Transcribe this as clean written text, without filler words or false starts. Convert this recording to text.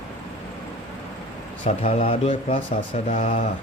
สัทธาราด้วยพระศาสดา